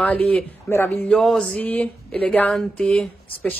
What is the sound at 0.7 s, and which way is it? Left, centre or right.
Speech, left.